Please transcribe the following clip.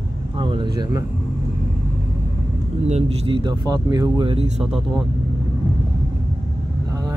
ها ولا الجامع من جديدة، فاطمي هواري سطاطوان.